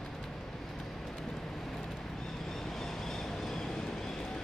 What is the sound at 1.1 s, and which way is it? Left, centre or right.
Vehicle, centre.